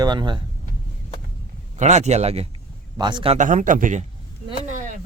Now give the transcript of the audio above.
લેવાનું હે. ઘણા થયા લાગે. બાસકા તો હમતા ફીરે. ના ના.